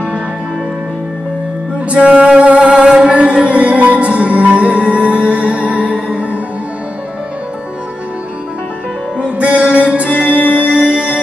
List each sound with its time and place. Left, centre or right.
2.3 s music: right
9.2 s music: right